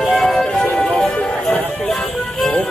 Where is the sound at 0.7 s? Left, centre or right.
Centre.